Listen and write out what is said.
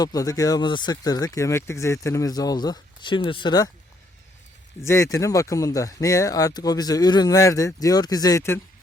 Topladık, yağımızı sıktırdık. Yemeklik zeytinimiz de oldu. Şimdi sıra zeytinin bakımında. Niye? Artık o bize ürün verdi. Diyor ki zeytin.